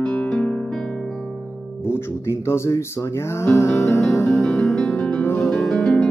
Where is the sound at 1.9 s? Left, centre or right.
Left.